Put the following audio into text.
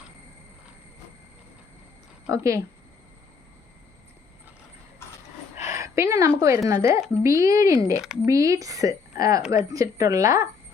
Okay, പിന്നെ നമുക്ക് വരുന്നത് ബീഡ്സ് വെച്ചിട്ടുള്ള.